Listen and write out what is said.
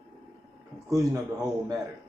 Conclusion of the whole matter.